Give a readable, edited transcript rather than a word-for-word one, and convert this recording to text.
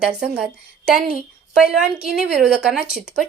मतदारसंघात त्यांनी पैलवानकीने विरोधकांना चितपट.